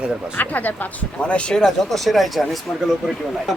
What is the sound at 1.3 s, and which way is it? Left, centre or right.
Speech, left.